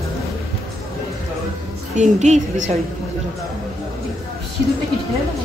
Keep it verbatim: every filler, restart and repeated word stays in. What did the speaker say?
তিনটেই সতী সাবিত্রী। সিঁদুরটা কি ঢেলে দেবো?